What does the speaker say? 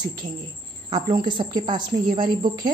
सीखेंगे। आप लोगों के सबके पास में ये वाली बुक है।